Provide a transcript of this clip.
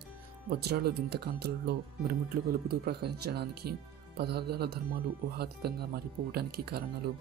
వజ్రాలు వింతకాంతలలో మిరుమిట్లు గొలుపుతూ ప్రకాశించడానికి, పదార్థాల ధర్మాలు ఊహాతీతంగా మారిపోవటానికి కారణాలు.